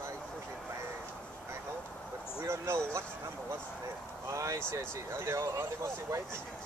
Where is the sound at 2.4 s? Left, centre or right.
Right.